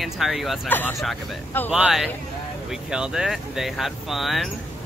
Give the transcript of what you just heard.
Entire US and I've lost track of it. Oh, but we killed it. They had fun.